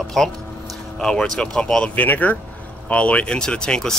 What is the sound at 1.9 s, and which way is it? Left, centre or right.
Speech, left.